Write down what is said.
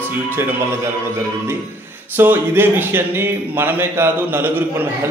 Use చేయడం వల్ల జరగడం జరిగింది. సో ఇదే విషయాన్ని మనమే కాదు నలుగురికి మనం హెల్ప్.